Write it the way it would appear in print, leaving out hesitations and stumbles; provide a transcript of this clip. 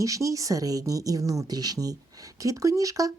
Середній і внутрішній. Квітконіжка.